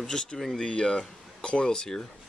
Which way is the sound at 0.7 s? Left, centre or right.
Left.